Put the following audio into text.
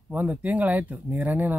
ಒಂದು ತಿಂಗಳಾಯ್ತು ನೀರನ್ನೇ.